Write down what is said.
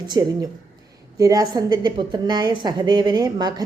വലിച്ചെറിഞ്ഞു. ജരാസന്ധന്റെ പുത്രനായ സഹദേവനെ.